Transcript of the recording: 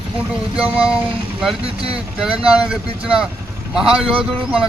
ఉద్యమం నడిపించి తెలంగాణ తెప్పించిన మహాయోధుడు మన.